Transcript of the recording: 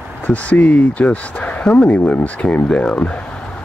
To see just how many limbs came down.